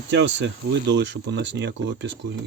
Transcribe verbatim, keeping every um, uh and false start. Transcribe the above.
Все видали, щоб у нас ніякого піску.